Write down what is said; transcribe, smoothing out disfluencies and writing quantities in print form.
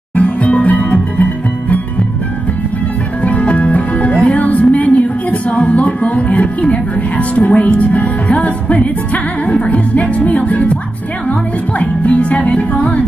Bill's menu, it's all local, and he never has to wait. 'Cause when it's time for his next meal, he plops down on his plate. He's having fun.